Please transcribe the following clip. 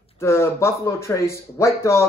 The Buffalo Trace White Dog.